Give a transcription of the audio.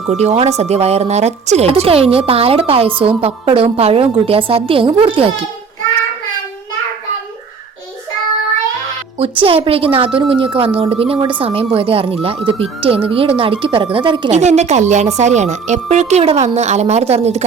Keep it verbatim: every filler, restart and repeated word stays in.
കൂട്ടി ഓണസദ്യ വയറ് നിറച്ച് കഴിച്ചു. അത് കഴിഞ്ഞ് പാലട പായസവും പപ്പടവും പഴവും കൂട്ടി ആ സദ്യ അങ്ങ് പൂർത്തിയാക്കി. ഉച്ചയായപ്പോഴേക്കും നാത്തൂനും കുഞ്ഞൊക്കെ വന്നതുകൊണ്ട് പിന്നെ അങ്ങോട്ട് സമയം പോയതേ അറിഞ്ഞില്ല. ഇത് പിറ്റേന്ന് വീടൊന്ന് അടുക്കി പെറുക്കുന്ന തിരക്കിലാണ്. ഇത് എന്റെ കല്യാണ സാരിയാണ്. എപ്പോഴൊക്കെ ഇവിടെ വന്ന് അലമാര തുറന്ന് ഇത്.